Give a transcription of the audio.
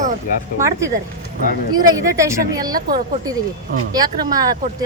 ಮಾಡ್ತಿದ್ದಾರೆ ಇವರೇ. ಇದೇ ಟೇಷನ್ ಎಲ್ಲ ಕೊಟ್ಟಿದ್ದೀವಿ. ಯಾಕ್ರಮ ಕೊಡ್ತೀರಾ?